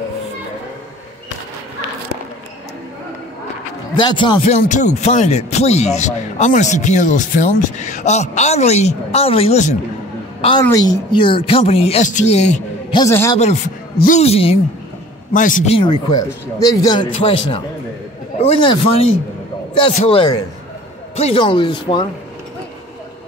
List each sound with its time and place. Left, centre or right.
3.9 s speech: left
10.4 s speech: centre
13.0 s a man's voice: centre
13.9 s speech: left